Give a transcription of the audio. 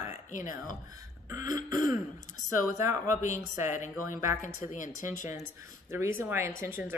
You know. So with that all being said, and going back into the intentions, the reason why intentions are